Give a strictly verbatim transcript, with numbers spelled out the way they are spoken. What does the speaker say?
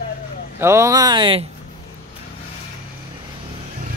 Oo nga eh.